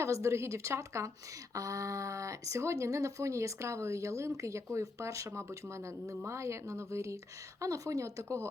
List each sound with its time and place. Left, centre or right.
0.0 s speech: right